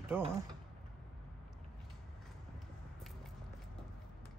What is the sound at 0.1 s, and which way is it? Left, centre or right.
Speech, centre.